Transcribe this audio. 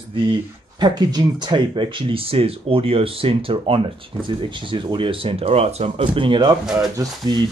The packaging tape actually says Audiocenter on it. You can see it actually says Audiocenter. All right, so I'm opening it up. Just the